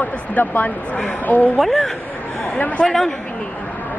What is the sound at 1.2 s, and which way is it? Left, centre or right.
Speech, left.